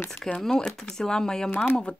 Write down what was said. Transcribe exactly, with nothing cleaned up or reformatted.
Ну, это взяла моя мама. Вот.